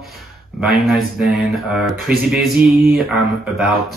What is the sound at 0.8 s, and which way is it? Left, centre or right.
Speech, centre.